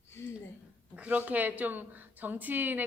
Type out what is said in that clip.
네. 그렇게 좀 정치인의